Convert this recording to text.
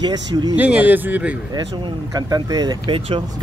Jesse Uribe. ¿Quién es Jessi Uribe? Es un cantante de despecho.